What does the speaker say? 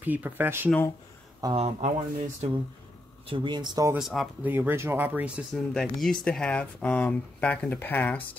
Professional. I wanted to reinstall the original operating system that used to have back in the past.